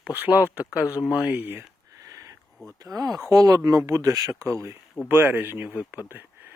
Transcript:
Послав, така зима і є. От. А холодно буде ще коли. У березні випаде.